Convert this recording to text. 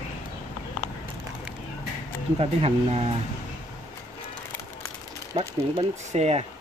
Chúng ta tiến hành bắt những bánh xe.